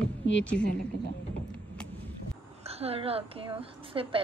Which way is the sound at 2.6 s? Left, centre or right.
Centre.